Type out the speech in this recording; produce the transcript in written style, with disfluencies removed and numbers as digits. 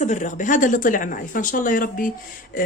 الرغبة. هذا اللي طلع معي، فان شاء الله يا ربي.